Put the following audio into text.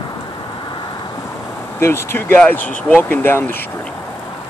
There's two guys just walking down the street.